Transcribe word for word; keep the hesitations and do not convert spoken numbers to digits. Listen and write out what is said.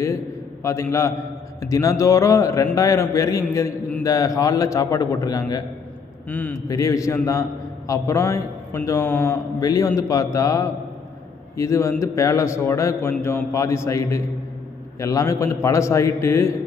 பார்த்தீங்களா, தினந்தோறும் ரெண்டாயிரம் பேருக்கு இங்கே இந்த ஹாலில் சாப்பாடு போட்டிருக்காங்க. ம் பெரிய விஷயந்தான். அப்புறம் கொஞ்சம் வெளியே வந்து பார்த்தா இது வந்து பேலஸோட கொஞ்சம் பாதி சைடு எல்லாமே கொஞ்சம் பழசாயிட்டு.